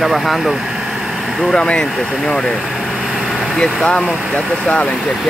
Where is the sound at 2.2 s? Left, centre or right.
Centre.